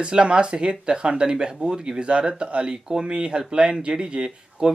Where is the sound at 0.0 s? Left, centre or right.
Right.